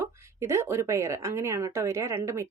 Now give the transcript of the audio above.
ഇത് ഒരു പെയർ അങ്ങനെയാണ് കേട്ടോ വരിക. രണ്ട്.